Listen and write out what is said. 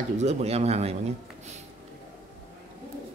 3,5 triệu một em hàng này bác nhé.